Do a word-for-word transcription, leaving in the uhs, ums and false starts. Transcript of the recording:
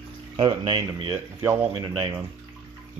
I haven't named them yet. If y'all want me to name them,